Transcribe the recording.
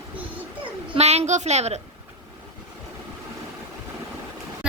Mango flavour.